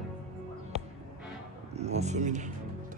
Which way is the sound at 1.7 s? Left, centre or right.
Centre.